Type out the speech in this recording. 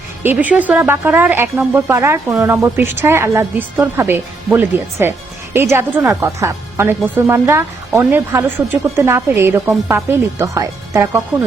এই বিষয়ে সূরা বাকারার 1 নম্বর পাড়ার 15 নম্বর পৃষ্ঠায় আল্লাহ বিস্তরভাবে বলে দিয়েছে এই জাদুটোনার কথা। অনেক মুসলমানরা অন্যের ভালো সহ্য করতে না পেরে এরকম পাপে লিপ্ত হয়। তারা কখনো